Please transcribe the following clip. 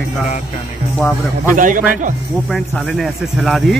बाप रे, वो पैंट साले ने ऐसे सिला दी।